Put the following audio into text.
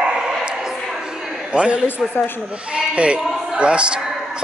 What? So at least we're fashionable. Hey, last.